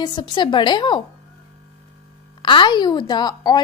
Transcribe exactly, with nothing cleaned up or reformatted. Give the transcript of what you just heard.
सबसे बड़े हो? Are you the